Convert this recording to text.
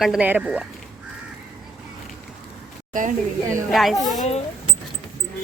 കണ്ട് നേരെ പോവാം ഗൈസ്.